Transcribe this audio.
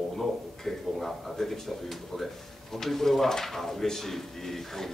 の傾向が出てきたということで、本当にこれは嬉しい限り。